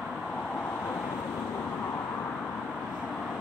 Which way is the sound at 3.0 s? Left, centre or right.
Centre.